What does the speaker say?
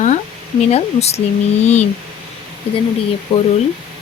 மினல் முஸ்லிமீன். இதனுடைய பொருள்.